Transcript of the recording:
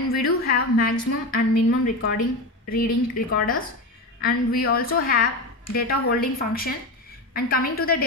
And we do have maximum and minimum reading recorders, and we also have data holding function. And coming to the